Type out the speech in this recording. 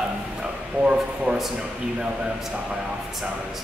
Or of course, email them, stop by office hours.